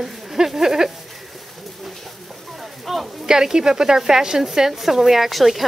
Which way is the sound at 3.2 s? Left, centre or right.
Centre.